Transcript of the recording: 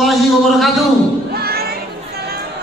Warahmatullahi wabarakatuh.